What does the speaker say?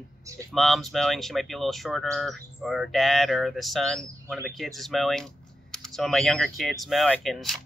If mom's mowing, she might be a little shorter, or dad or the son, one of the kids is mowing. So when my younger kids mow, I can